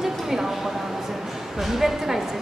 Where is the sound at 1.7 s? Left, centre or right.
Centre.